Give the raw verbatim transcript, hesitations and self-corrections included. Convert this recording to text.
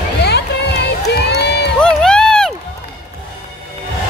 Yeah, three eighteen! Woo-hoo!